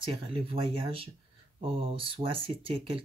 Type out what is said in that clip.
Les voyages, ou soit c'était.